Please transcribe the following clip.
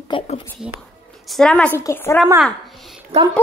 Kat kampung sini. Seram lah sikit, seram lah. Kampung.